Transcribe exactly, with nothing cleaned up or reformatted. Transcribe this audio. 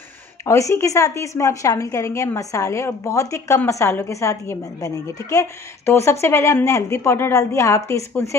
और इसी के साथ ही इसमें आप शामिल करेंगे मसाले, और बहुत ही कम मसालों के साथ ये बनेंगे, ठीक है। तो सबसे पहले हमने हल्दी पाउडर डाल दिया हाफ टी स्पून से।